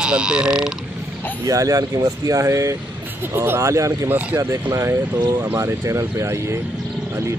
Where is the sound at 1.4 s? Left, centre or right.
Right.